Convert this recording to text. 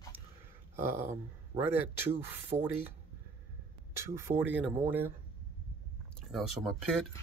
Right at 2:40 in the morning. You know, so my pit.